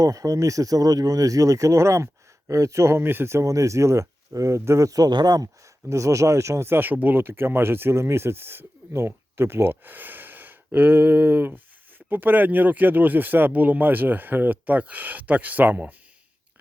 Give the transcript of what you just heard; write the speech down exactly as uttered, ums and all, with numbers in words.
Місяця вроді би вони з'їли кілограм, е, цього місяця вони з'їли е, дев'ятсот грам, незважаючи на це, що було таке майже цілий місяць, ну, тепло. Е, в попередні роки, друзі, все було майже е, так, так само.